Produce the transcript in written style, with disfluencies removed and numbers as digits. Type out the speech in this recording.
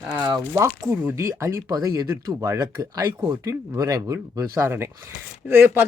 வாக்குறுதி அளிப்பதை எதிர்த்து வழக்கு ஹைகோர்ட்டில் விரைவில் விசாரணை. இது.